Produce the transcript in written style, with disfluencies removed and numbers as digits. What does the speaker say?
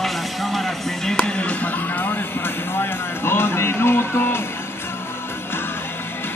Las cámaras pendientes de los patinadores para que no vayan a ver. 2 minutos.